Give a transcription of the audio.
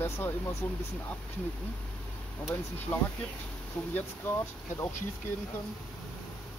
Besser immer so ein bisschen abknicken. Und wenn es einen Schlag gibt, so wie jetzt gerade, hätte auch schief gehen können.